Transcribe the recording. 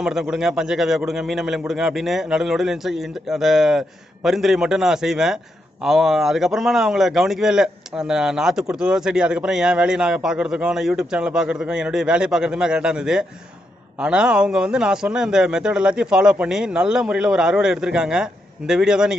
மருந்தம் கொடுங்க, பஞ்சகவ்யா கொடுங்க, மீனமிலம் கொடுங்க அப்படின்னு நடுவில் நடுவில் அந்த பரிந்துரை மட்டும் நான் செய்வேன். அதுக்கப்புறமா நான் அவங்கள கவனிக்கவே இல்லை. அந்த நாற்று கொடுத்ததோ சரி, அதுக்கப்புறம் என் வேலையை நான் பார்க்குறதுக்கும், நான் யூடியூப் சேனலை பார்க்குறதுக்கும், என்னுடைய வேலையை பார்க்குறதுக்குமே கரெக்டாக இருந்தது. ஆனால் அவங்க வந்து நான் சொன்ன இந்த மெத்தட் எல்லாத்தையும் ஃபாலோ பண்ணி நல்ல முறையில் ஒரு அறுவடை எடுத்திருக்காங்க. இந்த வீடியோ தான்.